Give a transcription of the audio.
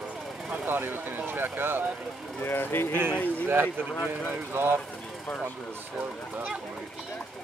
I thought he was going to check up. Yeah, he zapped it again. He was off onto the slope at that point.